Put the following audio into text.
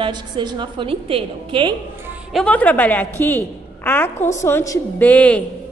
Que seja na folha inteira, ok? Eu vou trabalhar aqui a consoante B.